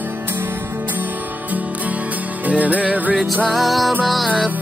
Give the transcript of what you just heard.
And every time I